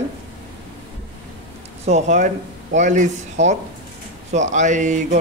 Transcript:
So when oil is hot, so I